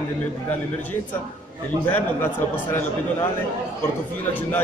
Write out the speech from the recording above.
Di grande emergenza e l'inverno, grazie alla passerella pedonale, Portofino a gennaio.